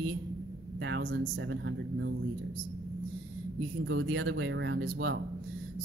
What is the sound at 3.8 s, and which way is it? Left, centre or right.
Speech, right.